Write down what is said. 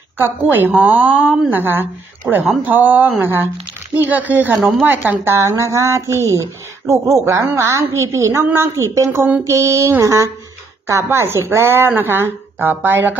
ก็กล้วยหอมนะคะ กล้วยหอมทองนะคะ นี่ก็คือขนมไหว้ต่างๆนะคะ ที่ลูกๆหลานๆพี่ๆน้องๆที่เป็นคนจีนนะคะ กราบไหว้เสร็จแล้วนะคะ ต่อไปแล้วก็